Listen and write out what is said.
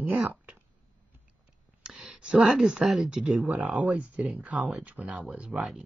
Out. So I decided to do what I always did in college when I was writing.